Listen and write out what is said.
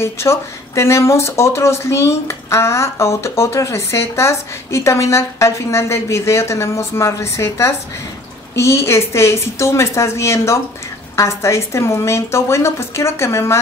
Hecho, tenemos otros links a otras recetas y también al final del video tenemos más recetas. Y si tú me estás viendo hasta este momento, bueno, pues quiero que me